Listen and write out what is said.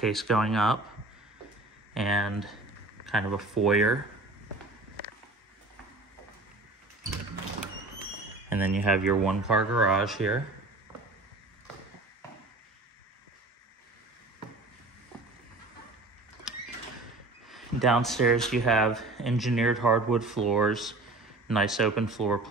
Case going up and kind of a foyer. And then you have your one-car garage here. Downstairs you have engineered hardwood floors, nice open floor